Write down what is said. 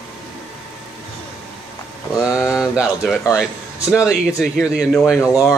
That'll do it. All right. So now that you get to hear the annoying alarm.